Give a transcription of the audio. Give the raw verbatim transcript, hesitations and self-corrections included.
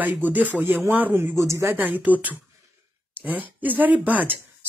You go dey for here, one room, you go divide am into two. Eh? It's very bad.